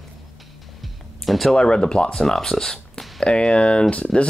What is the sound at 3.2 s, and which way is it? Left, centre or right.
Speech, left.